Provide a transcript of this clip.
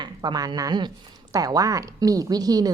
ประมาณนั้น แต่ว่ามีอีกวิธีหนึ่ง